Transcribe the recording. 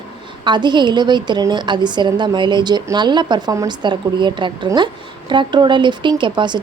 அதிக இழுவை திறன், அதிசிறந்த மைலேஜ், நல்ல பர்ஃபார்மன்ஸ் தரக்கூடிய டிராக்டருங்க. டிராக்டரோட லிஃப்டிங் கெப்பாசிட்டி.